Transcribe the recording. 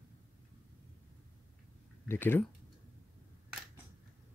できる？